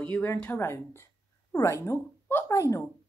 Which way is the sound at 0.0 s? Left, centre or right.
Left.